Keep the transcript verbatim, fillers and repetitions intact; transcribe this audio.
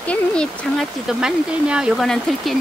깻잎 장아찌도 만들며 요거는 들깻잎.